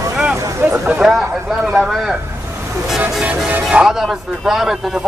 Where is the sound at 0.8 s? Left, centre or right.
Centre.